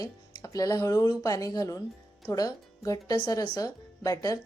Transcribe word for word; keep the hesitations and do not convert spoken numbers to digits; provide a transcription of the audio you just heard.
आपल्याला हळूहळू पाणी घालून थोडं घट्टसर असं बॅटर.